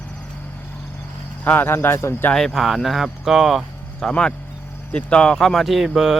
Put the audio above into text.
ถ้าท่านใดสนใจผ่านนะครับ ก็สามารถ ติดต่อเข้ามาที่เบอร์